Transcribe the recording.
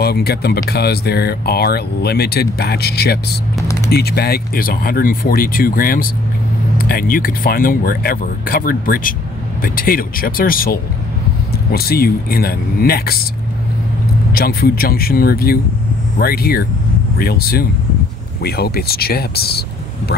Out and get them because there are limited batch chips. Each bag is 142 grams, and you can find them wherever Covered Bridge potato chips are sold. We'll see you in the next Junk Food Junction review right here real soon. We hope it's chips.